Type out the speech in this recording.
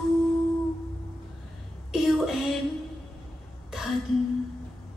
Yêu em thật.